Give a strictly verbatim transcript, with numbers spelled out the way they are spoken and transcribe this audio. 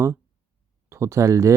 Totalde.